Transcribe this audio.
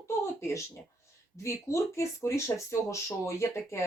Того тижня. Дві курки, скоріше всього, що є таке.